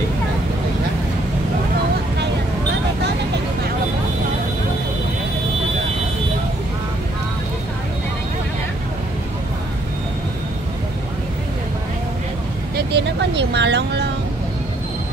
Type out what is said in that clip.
Cây kia nó có nhiều màu lon lon.